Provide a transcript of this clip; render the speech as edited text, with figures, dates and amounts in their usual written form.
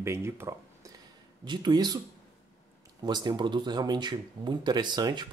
Band Pro. Dito isso, você tem um produto realmente muito interessante.